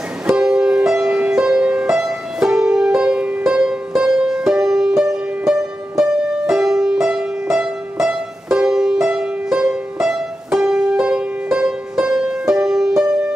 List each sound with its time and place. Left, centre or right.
0.3 s music: centre